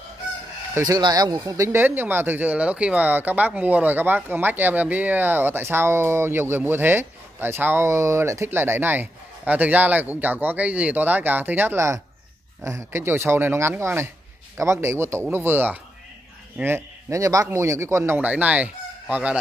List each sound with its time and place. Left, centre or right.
0.8 s speech: right
1.7 s speech: right
8.5 s speech: right
12.6 s speech: right
15.3 s speech: right
17.1 s speech: right
17.5 s speech: right
18.1 s speech: right